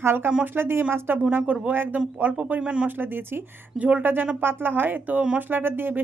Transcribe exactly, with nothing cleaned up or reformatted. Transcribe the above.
হালকা মশলা দিয়ে মাছটা ভুনা করব, একদম অল্প পরিমাণ মশলা দিয়েছি, ঝোলটা যেন পাতলা হয়। তো মশলাটা দিয়ে বেশ।